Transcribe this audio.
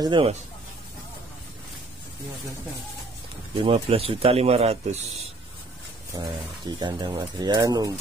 Itu Mas? 15.500.000. Nah, di kandang Mas Rian.